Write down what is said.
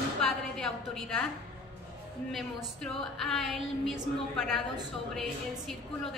Un padre de autoridad me mostró a él mismo parado sobre el círculo de